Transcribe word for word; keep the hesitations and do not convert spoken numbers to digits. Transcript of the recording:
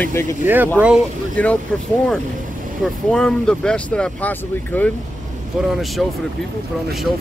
Yeah, bro, you know, perform. Perform the best that I possibly could. Put on a show for the people, put on a show.